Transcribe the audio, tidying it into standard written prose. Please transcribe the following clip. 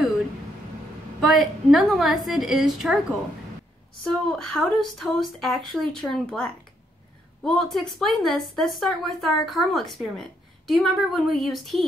But nonetheless, it is charcoal. So how does toast actually turn black? Well, to explain this, let's start with our caramel experiment. Do you remember when we used heat?